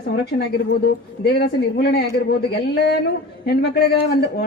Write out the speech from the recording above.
ಸಂರಕ್ಷಣೆ ಆಗಿರ್ಬೋದು, ದೇವದಾಸಿ ನಿರ್ಮೂಲನೆ ಆಗಿರ್ಬೋದು, ಎಲ್ಲಾನು ಹೆಣ್ಮಕ್ಳಿಗೆ ಒಂದು.